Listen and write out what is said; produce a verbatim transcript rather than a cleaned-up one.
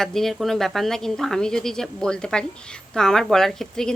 দিনের কোনো ব্যাপার না, কিন্তু আমি যদি যে বলতে পারি তো আমার বলার ক্ষেত্রে কিন্তু।